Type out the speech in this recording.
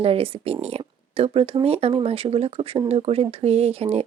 Recipe নিয়ে। তো প্রথমেই আমি মাংসগুলো খুব সুন্দর করে ধুয়ে এখানে